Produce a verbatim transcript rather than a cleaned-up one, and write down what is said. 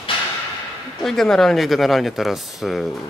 No i generalnie, generalnie teraz